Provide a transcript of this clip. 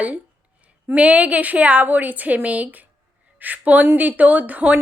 মেঘ এসে আবরিছে মেঘ, স্পন্দিত ধ্বনি।